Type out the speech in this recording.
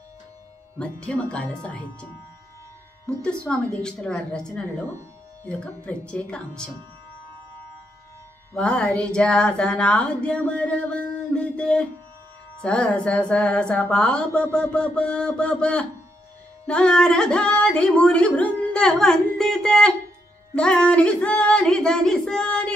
మధ్యమకాల సాహిత్యం. ముత్తుస్వామి దీక్షితుల వారి రచనలలో ఇదొక ప్రత్యేక అంశం. వారిజాసనాద్యమరవందితే స స స స పాప ప ప ప ప ప నారదాది ముని బృంద వందితే దాని సాని దని సాని.